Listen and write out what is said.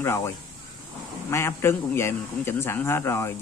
Rồi. Máy ấp trứng cũng vậy, mình cũng chỉnh sẵn hết rồi.